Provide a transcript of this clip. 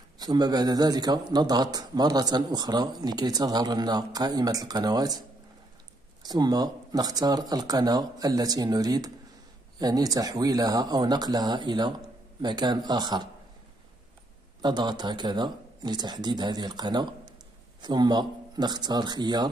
ثم بعد ذلك نضغط مرة أخرى لكي تظهر لنا قائمة القنوات، ثم نختار القناة التي نريد يعني تحويلها أو نقلها إلى مكان آخر. نضغط هكذا لتحديد هذه القناة، ثم نختار خيار.